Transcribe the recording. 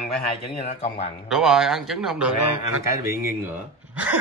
Ăn phải hai trứng cho nó công bằng. Đúng rồi, ăn trứng không được đâu. Ăn cái bị nghiêng ngửa.